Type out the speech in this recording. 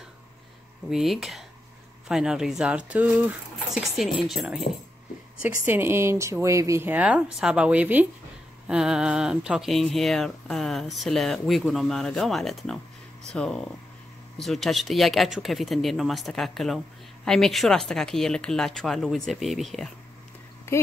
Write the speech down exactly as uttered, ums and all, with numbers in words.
Wig final result ኡ sixteen inch ነው። ይሄ sixteen inch wavy hair፣ ሳባ wavy። Talking here ስለ ዊጉ ነው የማደርገው ማለት ነው። So ብዙዎቻችሁ ጥያቄያችሁ ከፊት እንዴት ነው ማስተካክለው? I make sure አስተካክዬ ልክላችኋለሁ with the baby hair.